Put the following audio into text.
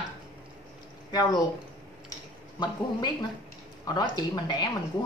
Rau luộc mình cũng không biết nữa, hồi đó chị mình đẻ mình cũng.